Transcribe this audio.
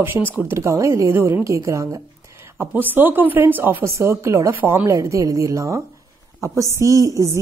Options கொடுத்துருக்காங்க, இதில் எது வரும்னு கேட்குறாங்க. அப்போது circumference of a சர்க்கிளோட formula எடுத்து எழுதிடலாம். அப்போ C is